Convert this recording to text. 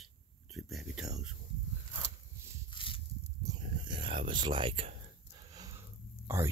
Your baby toes. And I was like, are